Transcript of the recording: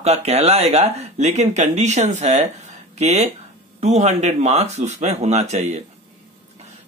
आपका कहलाएगा, लेकिन कंडीशंस है कि 200 मार्क्स उसमें होना चाहिए।